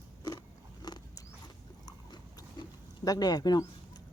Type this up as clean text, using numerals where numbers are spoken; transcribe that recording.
ดักแด้พี่น้อง